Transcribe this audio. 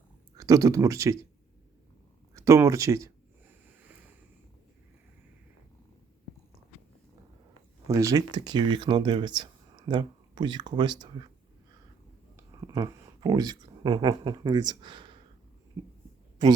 Хто тут мурчить? Хто мурчить? Лежить такий, у вікно дивиться. Да? Пузіко виставив. О, пузіко. Ого, дивіться.